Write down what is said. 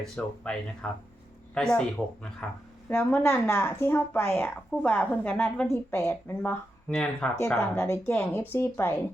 โชคไปนะครับ ได้ 46นะครับ แล้วเมื่อนั้นน่ะ ที่เฮาไปอ่ะครูบาเพิ่นก็นัดวันที่8แม่นบ่ แน่นครับ เจ๊ตังก็ได้แจ้ง FC ไป